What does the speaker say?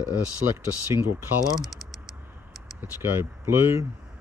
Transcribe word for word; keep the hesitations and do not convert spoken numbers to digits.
Uh, select a single color. Let's go blue.